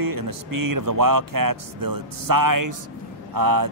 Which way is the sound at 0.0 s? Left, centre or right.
Right.